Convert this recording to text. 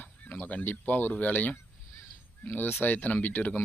நம்ம கண்டிப்பாக ஒரு வேலையும் விவசாயத்தை நம்பிட்டு இருக்க.